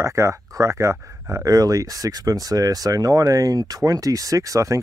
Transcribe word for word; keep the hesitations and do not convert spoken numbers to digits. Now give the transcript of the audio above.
Cracker, cracker, uh, early sixpence there. So nineteen twenty-six, I think.